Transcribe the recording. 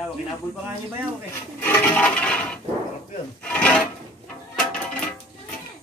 Kinabol pa nga niya bayawak eh. Sarap yun.